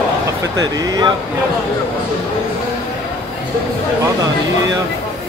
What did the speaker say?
Cafeteria, padaria.